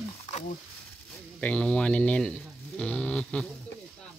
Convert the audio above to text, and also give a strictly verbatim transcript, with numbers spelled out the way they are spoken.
แป้งนัวเน้นๆอืม